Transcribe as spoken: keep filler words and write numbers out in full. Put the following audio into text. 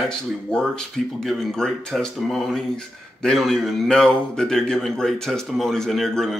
Actually works. People giving great testimonies. They don't even know that they're giving great testimonies, and they're giving